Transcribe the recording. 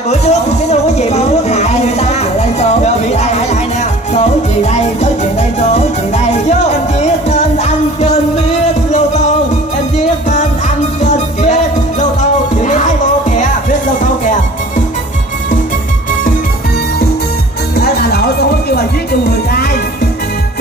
Bữa trước kính thưa quý vị bị quốc hại người ta, giờ bị tai hại lại nè. Số gì đây, số gì đây, số gì đây. Vô. Em viết tên anh trên biết lô tô, em viết tên anh trên biết lô tô, chữ lô tô kìa, biết lô tô kìa. Ê bà nội, tôi không kêu bà viết cho người trai.